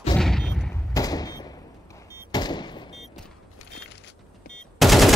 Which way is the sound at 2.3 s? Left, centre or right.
Centre.